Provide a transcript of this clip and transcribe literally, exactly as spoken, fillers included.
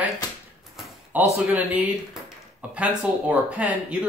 Okay. Also gonna need a pencil or a pen, either.